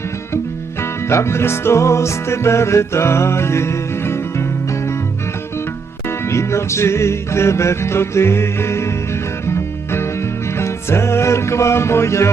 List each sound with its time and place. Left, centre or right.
0.8 s music: left
6.1 s music: left